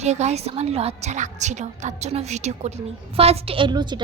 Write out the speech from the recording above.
রে গাইস, আমার লজ্জা লাগছিল, তার জন্য ভিডিও করিনি। ফার্স্ট এই লুচিটা।